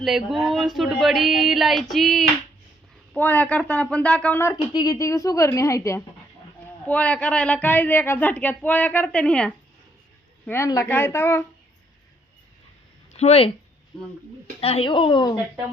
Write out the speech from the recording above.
लय गुळ, सुटबडी, इलायची. पोळ्या करताना पण दाखवणार की तिघी तिघी सुगरणी आहे त्या. पोळ्या करायला काय एका झटक्यात पोळ्या करते ना ह्या. यांना काय तवा होय. मग. अयो.